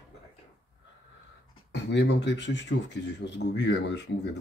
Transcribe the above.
Nie mam tej przejściówki, gdzieś ją zgubiłem, a już mówię,